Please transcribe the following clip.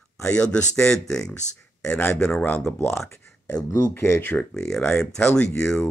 I understand things, and I've been around the block, and Lou can't trick me. And I am telling you.